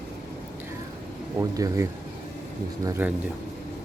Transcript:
Одяги і знаряддя.